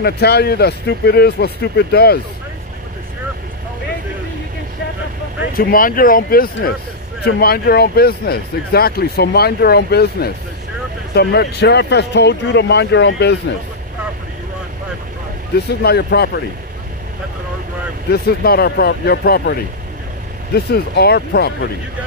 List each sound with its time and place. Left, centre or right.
0.0 s speech: left
5.6 s speech: left
15.5 s speech: left
18.1 s speech: left